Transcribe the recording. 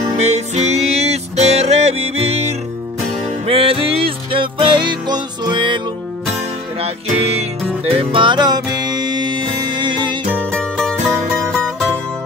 Me hiciste revivir, me diste fe y consuelo, trajiste para mí.